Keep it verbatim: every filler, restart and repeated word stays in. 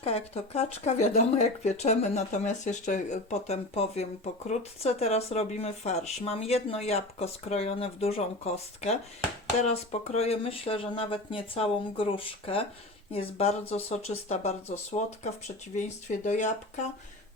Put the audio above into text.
Jak to kaczka, wiadomo, jak pieczemy, natomiast jeszcze potem powiem pokrótce. Teraz robimy farsz. Mam jedno jabłko skrojone w dużą kostkę. Teraz pokroję, myślę, że nawet nie całą gruszkę. Jest bardzo soczysta, bardzo słodka, w przeciwieństwie do jabłka.